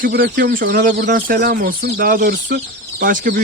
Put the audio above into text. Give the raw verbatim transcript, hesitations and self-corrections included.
Bırakıyormuş. Ona da buradan selam olsun. Daha doğrusu başka bir